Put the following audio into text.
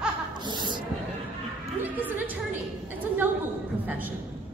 Nick is an attorney. It's a noble profession.